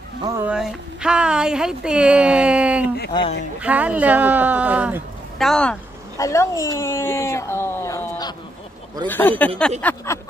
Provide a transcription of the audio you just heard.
Hi. Hi, hi Ting. Hi. Hello. To. Hello ngi. Oh. 40, 20.